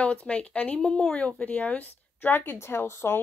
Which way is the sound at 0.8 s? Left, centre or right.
Centre.